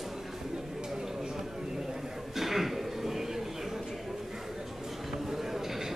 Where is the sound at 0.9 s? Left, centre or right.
Centre.